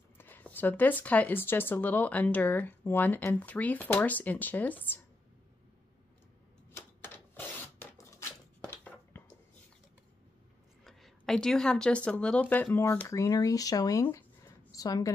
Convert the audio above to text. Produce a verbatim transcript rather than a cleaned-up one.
So this cut is just a little under one and three fourths inches. I do have just a little bit more greenery showing, so I'm gonna